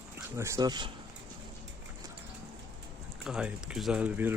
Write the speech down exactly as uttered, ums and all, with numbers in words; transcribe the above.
Arkadaşlar, gayet güzel bir